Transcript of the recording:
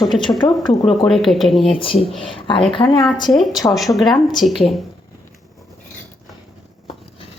ছোট ছোট টুকরো করে কেটে নিয়েছি। আর এখানে আছে 600 গ্রাম চিকেন।